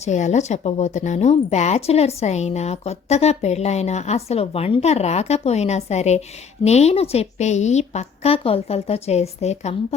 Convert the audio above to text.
చేయాలో చెప్పబోతున్నాను. బ్యాచులర్స్ అయినా, కొత్తగా పెళ్ళైనా, అసలు వంట రాకపోయినా సరే నేను చెప్పే ఈ పక్కా కొలతలతో చేస్తే.